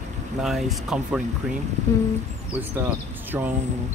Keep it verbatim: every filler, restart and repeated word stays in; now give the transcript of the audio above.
Nice comforting cream Mm. with the strong.